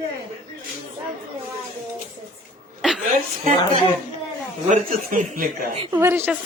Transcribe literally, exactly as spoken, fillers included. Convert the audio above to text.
वरच संपले का? वर्ष.